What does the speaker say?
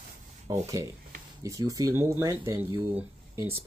Okay. If you feel movement, then you inspect.